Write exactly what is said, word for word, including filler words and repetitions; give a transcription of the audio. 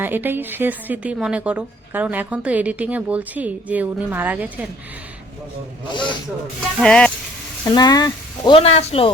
এটাই শেষ স্মৃতি মনে করো, কারণ এখন তো এডিটিংয়ে বলছি যে উনি মারা গেছেন। হ্যাঁ, না ও না আসলো।